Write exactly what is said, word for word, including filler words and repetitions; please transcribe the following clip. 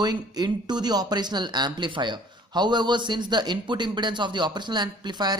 Going into the operational amplifier. However, since the input impedance of the operational amplifier